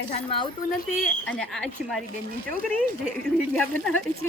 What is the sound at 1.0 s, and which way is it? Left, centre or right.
Speech, centre.